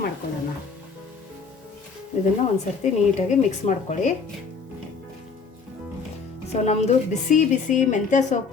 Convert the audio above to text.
ಮಾಡ್ಕೊಳ್ಳೋಣ. ಇದನ್ನು ಒಂದು ಸರ್ತಿ ನೀಟಾಗಿ ಮಿಕ್ಸ್ ಮಾಡ್ಕೊಳ್ಳಿ. ಸೊ ನಮ್ಮದು ಬಿಸಿ ಬಿಸಿ ಮೆಂತ್ಯ ಸೊಪ್ಪು.